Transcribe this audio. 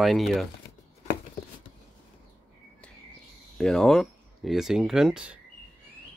Rein hier. Genau, wie ihr sehen könnt.